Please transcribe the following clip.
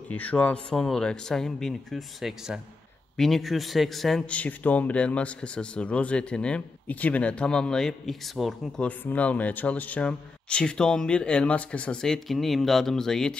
Şu an son olarak sayım 1280. 1280 çift 11 elmas kasası rozetini 2000'e tamamlayıp X-Borg'un kostümünü almaya çalışacağım. Çift 11 elmas kasası etkinliği imdadımıza yetiş.